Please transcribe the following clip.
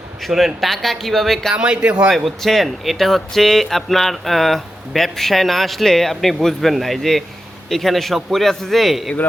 শোনেন, টাকা কিভাবে কামাইতে হয় বুঝছেন, এটা হচ্ছে আপনার ব্যবসায় না আসলে আপনি বুঝবেন না। এই যে এখানে সব পড়ে আছে যে এগুলো।